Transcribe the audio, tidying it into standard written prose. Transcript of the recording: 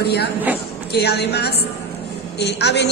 Que además ha venido.